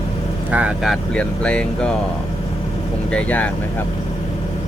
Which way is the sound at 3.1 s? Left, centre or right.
Centre.